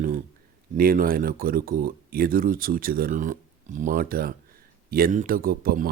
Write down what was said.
నేను ఆయన కొరకు ఎదురు చూచెదను మాట ఎంత గొప్ప.